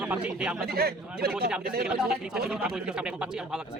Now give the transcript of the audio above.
পাচ্ছি যে আমরা ছোট বয়সে যে আমাদের স্কুলে গেলাম, যে ফিলিংসটা ছিল, আমরা ওই ফিলিংসটা আমরা এখন পাচ্ছি এবং ভালো লাগছে।